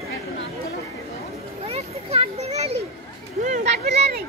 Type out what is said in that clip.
কাঠবিড়ালি। কাঠবিড়ালি।